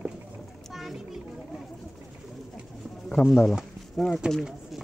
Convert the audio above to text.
कम डालो। हाँ, कम।